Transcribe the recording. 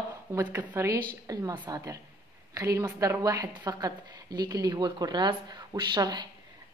وما تكثريش المصادر، خلي المصدر واحد فقط ليك اللي هو الكراس والشرح.